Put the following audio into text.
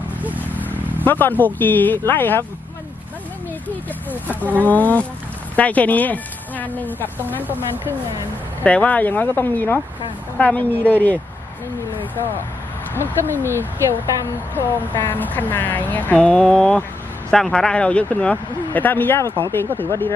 เมื่อก่อนปลูกกี่ไร่ครับ มันไม่มีที่จะปลูกค่ะ อ๋อ ได้แค่นี้ งานหนึ่งกับตรงนั้นประมาณครึ่งงาน แต่ว่าอย่างน้อยก็ต้องมีเนาะ ค่ะ ถ้าไม่มีเลยดิ ไม่มีเลยก็ มันก็ไม่มีเกี่ยวตามคลองตามคันนาอย่างเงี้ยค่ะ อ๋อ สร้างภาระให้เราเยอะขึ้นเนาะ แต่ถ้ามีหญ้าเป็นของตัวเองก็ถือว่าดี